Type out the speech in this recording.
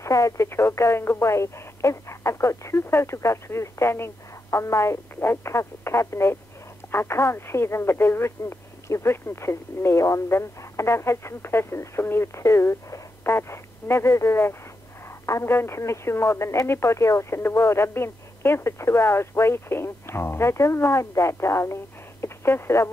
Sad that you're going away. I've got two photographs of you standing on my cabinet. I can't see them, but you've written to me on them, and I've had some presents from you too. But nevertheless, I'm going to miss you more than anybody else in the world. I've been here for 2 hours waiting, but I don't mind that, darling. It's just that I